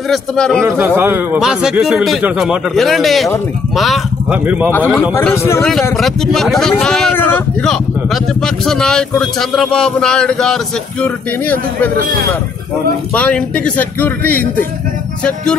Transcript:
బెదిరిస్తున్నారు? మా సెక్యూరిటీ వినండి, ప్రతిపక్ష నాయకుడు, ఇగో ప్రతిపక్ష నాయకుడు చంద్రబాబు నాయుడు గారి సెక్యూరిటీని ఎందుకు బెదిరిస్తున్నారు? మా ఇంటికి సెక్యూరిటీ ఇంది, సెక్యూరిటీ.